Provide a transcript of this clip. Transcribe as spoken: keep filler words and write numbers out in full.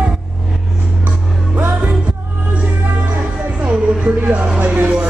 Well, then close your eyes. That's a little pretty young lady.